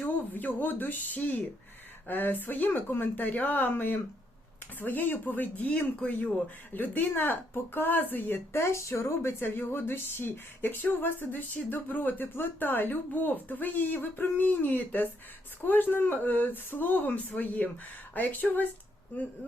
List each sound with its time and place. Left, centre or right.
0.0 s speech: left
6.7 s speech: left
8.5 s speech: left
9.4 s speech: left